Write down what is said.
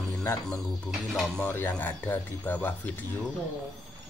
Minat menghubungi nomor yang ada di bawah video.